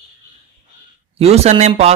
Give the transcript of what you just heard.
User name.